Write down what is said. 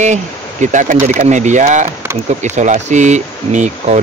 Kita akan jadikan media untuk isolasi mikoriza.